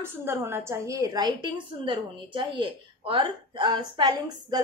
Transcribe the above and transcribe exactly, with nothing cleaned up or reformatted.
सुंदर होना चाहिए, राइटिंग सुंदर होनी चाहिए और स्पेलिंग्स गलत।